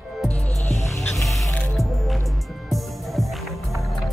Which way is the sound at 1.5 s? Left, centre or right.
Left.